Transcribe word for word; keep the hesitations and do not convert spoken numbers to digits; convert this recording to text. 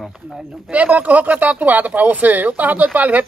É bom que eu vou cantar a toada pra você. Eu tava doido pra ver.